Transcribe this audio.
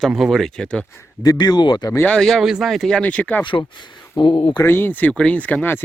Там говорити, це дебілота. Ви знаєте, я не чекав, що українці, українська нація.